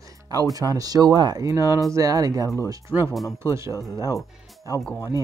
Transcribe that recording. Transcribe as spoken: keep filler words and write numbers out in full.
I was trying to show out, you know what I'm saying? I didn't got a little strength on them push-ups. I was, I was going in.